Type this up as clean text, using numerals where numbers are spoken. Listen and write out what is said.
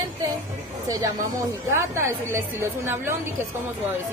Se llama mojigata, el estilo es una blondie que es como suavecita.